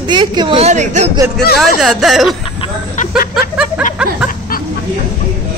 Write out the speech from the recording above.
देख के मार एकदम गदगदा जाता है।